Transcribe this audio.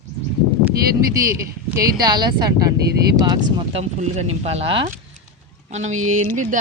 8 $8 అంటండి ఇది బాక్స్ మొత్తం ఫుల్గా నింపాలా మనం. 8.